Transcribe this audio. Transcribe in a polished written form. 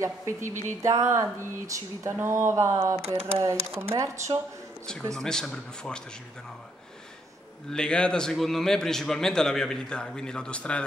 Appetibilità di Civitanova per il commercio? Secondo me è sempre più forte Civitanova, legata secondo me principalmente alla viabilità, quindi l'autostrada.